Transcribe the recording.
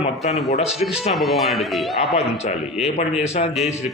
మొత్తాన్ని కూడా శ్రీకృష్ణ భగవానుడికి ఆపాదించాలి. ఏ పని చేసినా జై శ్రీ.